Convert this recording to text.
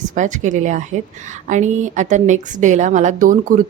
Dispatch केलेले आहेत. आणि आता नेक्स्ट डेला मला दोन कुर्ती.